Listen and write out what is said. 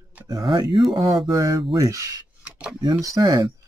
Alright, you are their wish. You understand?